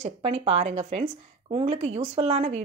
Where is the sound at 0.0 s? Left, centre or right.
Right.